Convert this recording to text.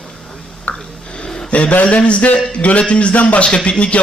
Beldemizde göletimizden başka piknik